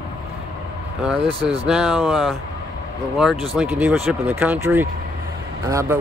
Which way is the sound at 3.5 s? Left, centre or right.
Centre.